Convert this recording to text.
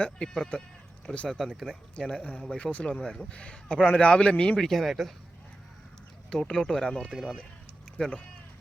ഇപ്പുറത്ത് ഒരു സ്ഥലത്താണ് നിൽക്കുന്നത്. ഞാൻ വൈഫ് ഹൗസിൽ വന്നതായിരുന്നു. അപ്പോഴാണ് രാവിലെ മീൻ പിടിക്കാനായിട്ട് തോട്ടിലോട്ട് വരാമെന്ന് ഓർത്തിങ്ങനെ വന്നേ. ഇതുണ്ടോ?